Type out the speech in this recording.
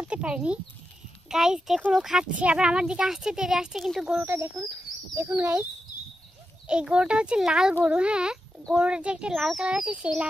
করতে পারিনি। গাইস দেখুন ও খাচ্ছে, আবার আমার দিকে আসছে, তেড়ে আসছে। কিন্তু গরুটা দেখুন, দেখুন গাইস, এই গরুটা হচ্ছে লাল গরু। হ্যাঁ, গরুর যে একটা লাল কালার আছে, সেই লাল।